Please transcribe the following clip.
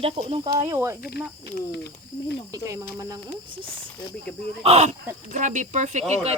Dako nung kaayo, wa gud na. Mahinog. Kay mga manang, oh, sus. Grabe, gabi. Grabe, perfect kay.